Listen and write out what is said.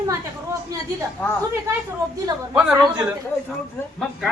माझ्याकडे रोप मी दिलं. हा. तुम्ही काय रोप दिलं बरं? कोणा रोप दिलं? काय रोप दिलं? मग.